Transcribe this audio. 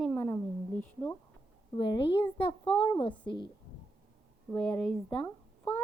మనం ఇంగ్లీష్లో "Where is the pharmacy? Where is the